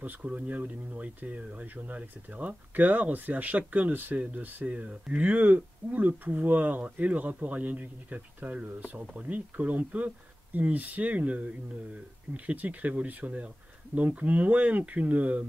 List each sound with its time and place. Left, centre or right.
0.0 s speech: right